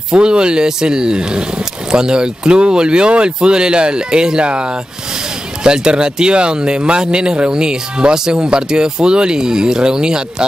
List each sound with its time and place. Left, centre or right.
0.1 s speech: right